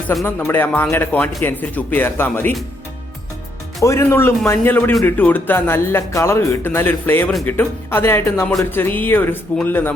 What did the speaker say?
നമ്മുടെ ആ മാങ്ങയുടെ ക്വാണ്ടിറ്റി അനുസരിച്ച് ഉപ്പ് ചേർത്താൽ മതി. ഒരു നുള്ളു മഞ്ഞൾപ്പൊടി കൂടി ഇട്ട് കൊടുത്താൽ നല്ല കളർ കിട്ടും, നല്ലൊരു ഫ്ലേവറും കിട്ടും. അതിനായിട്ട് നമ്മളൊരു ചെറിയ ഒരു സ്പൂണിൽ.